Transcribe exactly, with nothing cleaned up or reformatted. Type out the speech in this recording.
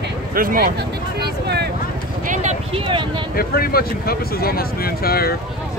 There's more. I thought the trees were end up here and then. It pretty much encompasses almost the entire.